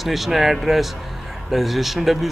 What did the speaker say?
Destination address, destination.